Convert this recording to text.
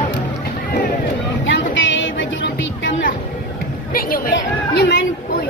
Yang pakai baju rompi hitam lah. Dek nyo main. Nyo main, oh,